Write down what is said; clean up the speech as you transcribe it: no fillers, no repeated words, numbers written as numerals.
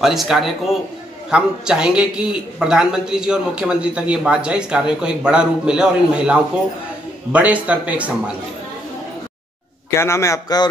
और इस कार्य को हम चाहेंगे कि प्रधानमंत्री जी और मुख्यमंत्री तक ये बात जाए, इस कार्य को एक बड़ा रूप मिले और इन महिलाओं को बड़े स्तर पर एक सम्मान मिले। क्या नाम है आपका और?